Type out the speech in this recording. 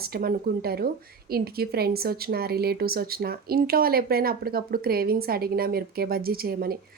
కష్టం అనుకుంటారు. ఇంటికి ఫ్రెండ్స్ వచ్చినా, రిలేటివ్స్ వచ్చినా, ఇంట్లో వాళ్ళు ఎప్పుడైనా అప్పటికప్పుడు క్రేవింగ్స్ అడిగినా మిరపకాయ బజ్జీ చేయమని.